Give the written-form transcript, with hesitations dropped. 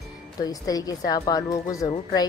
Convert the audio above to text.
तो इस तरीके से आप आलूओं को ज़रूर ट्राई।